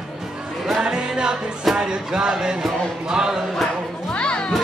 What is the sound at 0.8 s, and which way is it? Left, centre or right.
Music, centre.